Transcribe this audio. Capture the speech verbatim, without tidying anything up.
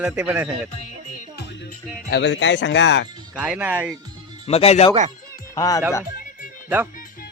ते पण नाही सांगत. अ, बस काय सांगा. काय नाही. मग काय, जाऊ का? हा, जा. जाऊ जाऊ.